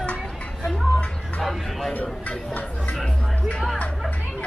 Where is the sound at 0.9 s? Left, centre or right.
Left.